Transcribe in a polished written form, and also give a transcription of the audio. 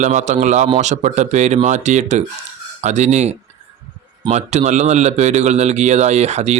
തങ്ങൾ ആ മോശപ്പെട്ട പേര് മാറ്റിയിട്ട് അതിന് മറ്റു നല്ല നല്ല പേരുകൾ നൽകിയതായി.